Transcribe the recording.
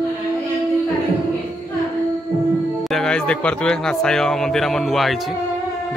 Guys, ଦେଖିପାରୁଥିବେ ନା, ସାଇ ବାବା ମନ୍ଦିର ଆମର ନୂଆ ହେଇଛି।